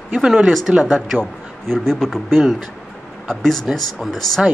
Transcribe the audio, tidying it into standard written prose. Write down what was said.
Even while you're still at that job, you'll be able to build a business on the side.